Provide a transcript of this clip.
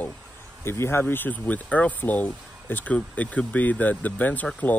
If you have issues with airflow, it could be that the vents are closed.